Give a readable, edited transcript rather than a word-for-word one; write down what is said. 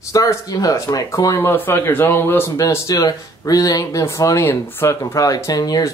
Starsky and Hutch, man. Corny motherfuckers, Owen Wilson, Ben Stiller. Really ain't been funny in fucking probably 10 years.